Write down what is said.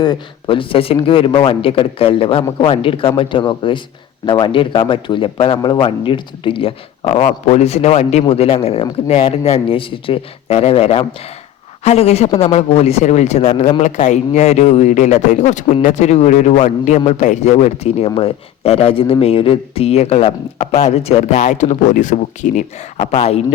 Police സ്റ്റേഷനിലേക്ക് വരുമ്പോൾ വണ്ടിയൊക്കെ എടുക്കാറുണ്ട്. അപ്പോൾ നമുക്ക് വണ്ടി എടുക്കാൻ പറ്റുമോ നോക്കുക ഗൈസ്. എന്താ വണ്ടി എടുക്കാൻ പറ്റൂല. ഇപ്പം നമ്മൾ വണ്ടി എടുത്തിട്ടില്ല. പോലീസിന്റെ വണ്ടി മുതൽ അങ്ങനെ നമുക്ക് നേരെ ഞാൻ അന്വേഷിച്ചിട്ട് നേരെ വരാം. ഹലോ ഗൈസ്, അപ്പോൾ നമ്മൾ പോലീസുകാർ വിളിച്ചെന്ന് പറഞ്ഞാൽ നമ്മൾ കഴിഞ്ഞ ഒരു വീഡിയോ ഇല്ലാത്ത കുറച്ച് മുന്നത്തെ ഒരു വീഡിയോ ഒരു വണ്ടി നമ്മൾ പരിചയപ്പെടുത്തിന്. നമ്മൾ ഗാരാജിൽ നിന്ന് മെയിൻ ഒരു തീയൊക്കെ ഉള്ള, അപ്പോൾ അത് ചെറുതായിട്ടൊന്ന് പോലീസ് ബുക്ക് ചെയ്തിന്. അപ്പോൾ അതിന്റെ.